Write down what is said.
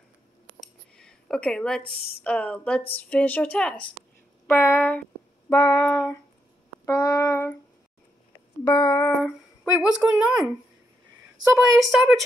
Okay, let's finish our task. Burr, burr, burr, burr. Wait, what's going on? Somebody sabotage!